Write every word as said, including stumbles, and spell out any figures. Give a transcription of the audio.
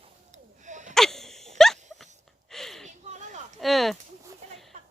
เออ